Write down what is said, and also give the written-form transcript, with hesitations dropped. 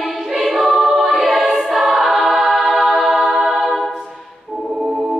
Kvinnogestalt.